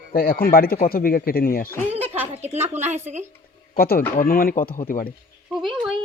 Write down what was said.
তা এখন বাড়িতে কত বিঘা কেটে নিয়ে আসছে? देखा था कितना कुना है सके। কত অনুমানিক কত হতে পারে? খুবই।